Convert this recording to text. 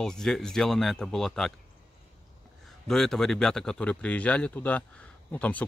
Сделано это было так. До этого ребята, которые приезжали туда, ну там.